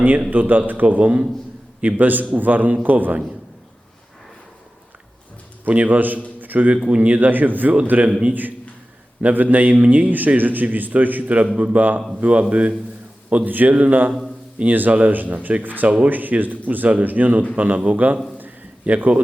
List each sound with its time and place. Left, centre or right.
0.3 s a man's voice: right
5.6 s a man's voice: right
6.4 s a sound: right
6.8 s a man's voice: right
13.3 s a man's voice: right
18.3 s a sound: right